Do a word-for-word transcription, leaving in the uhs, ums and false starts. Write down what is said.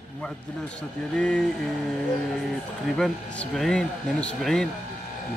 المعدل الأستاذ ديالي تقريبا سبعين اثنين وسبعين.